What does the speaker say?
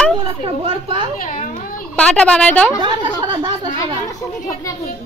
পাটা বানায় দাও।